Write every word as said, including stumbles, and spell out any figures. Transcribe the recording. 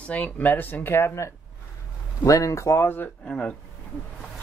Sink, medicine cabinet, linen closet, and a